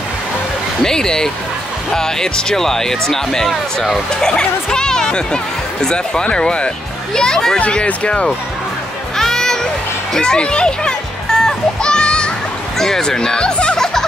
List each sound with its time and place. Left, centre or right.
0.8 s speech: centre
7.7 s speech: left
9.1 s children playing: centre
10.1 s music: left
12.7 s speech: centre